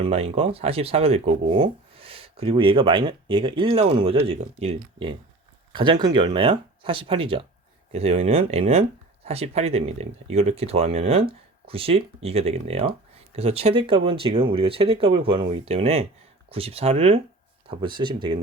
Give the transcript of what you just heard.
얼마인 거? 44가 될 거고, 그리고 얘가 1 나오는 거죠, 지금. 1. 예. 가장 큰 게 얼마야? 48이죠. 그래서 여기는 n은 48이 됩니다. 이걸 이렇게 더하면은 92가 되겠네요. 그래서 최대값은 지금 우리가 최대값을 구하는 거기 때문에 94를 답을 쓰시면 되겠네요.